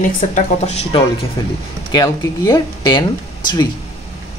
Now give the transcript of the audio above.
এক্সেরটা কত আসে সেটাও লিখে ফেলি। ক্যালকে গিয়ে 10 3।